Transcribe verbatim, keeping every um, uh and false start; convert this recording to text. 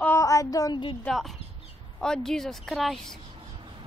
Oh, I don't do that. Oh, Jesus Christ.